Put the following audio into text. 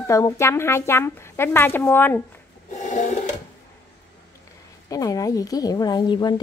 Từ 100, 200 đến 300 won. Cái này là gì, ký hiệu là gì quên.